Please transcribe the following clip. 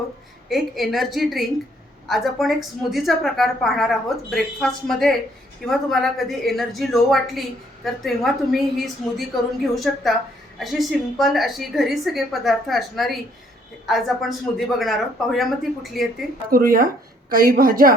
एक energy drink. आज आपण एक स्मूदीचा प्रकार पाहणार आहोत. ब्रेकफास्टमध्ये किंवा तुम्हाला कधी एनर्जी लो वाटली तर तेव्हा तुम्ही ही स्मूदी करून घेऊ शकता. अशी सिंपल, अशी घरी सगळे पदार्थ असणारी आज आपण स्मूदी बघणार आहोत. पाहूया मग ती कुठली येते. करूया काही भाज्या.